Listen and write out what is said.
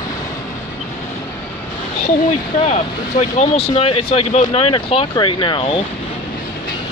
Holy crap, it's like almost 9, it's like about 9 o'clock right now.